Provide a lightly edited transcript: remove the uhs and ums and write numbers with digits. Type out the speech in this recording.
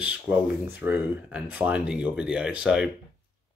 Scrolling through and finding your video. So.